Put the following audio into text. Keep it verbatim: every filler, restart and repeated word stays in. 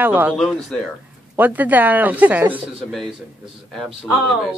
The balloon's there. What the dialogue says? This is, this is amazing. This is absolutely Oh. amazing.